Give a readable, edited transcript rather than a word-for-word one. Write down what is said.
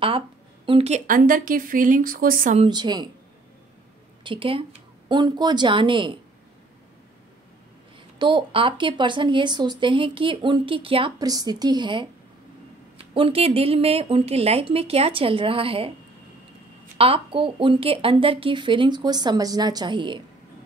आप उनके अंदर की फीलिंग्स को समझें, ठीक है, उनको जानें। तो आपके पर्सन ये सोचते हैं कि उनकी क्या परिस्थिति है, उनके दिल में, उनके लाइफ में क्या चल रहा है। आपको उनके अंदर की फीलिंग्स को समझना चाहिए।